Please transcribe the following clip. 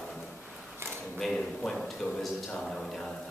And made an appointment to go visit Tom Noe down at the